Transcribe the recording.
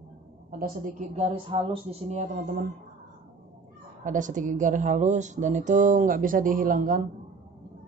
Ada sedikit garis halus di sini ya teman-teman. Ada sedikit garis halus dan itu nggak bisa dihilangkan.